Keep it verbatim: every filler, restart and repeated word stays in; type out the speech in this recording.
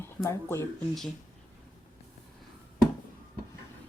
맑고 예쁜지.